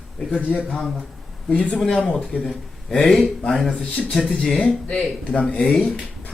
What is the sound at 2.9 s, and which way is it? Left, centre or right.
Speech, centre.